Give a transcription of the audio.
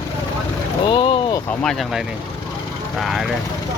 โอ้ เขามาจั่งใดนี่ ตายเลย.